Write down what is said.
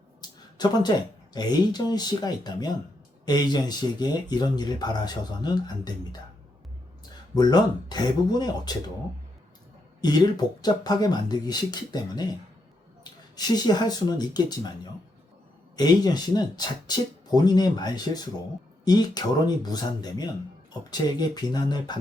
첫 번째, 에이전시가 있다면 에이전시에게 이런 일을 바라셔서는 안 됩니다. 물론 대부분의 업체도 일을 복잡하게 만들기 싫기 때문에 쉬쉬할 수는 있겠지만요. 에이전시는 자칫 본인의 말실수로 이 결혼이 무산되면 업체에게 비난을